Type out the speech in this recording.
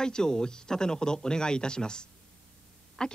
会長お引き立てのほどお願いいたします。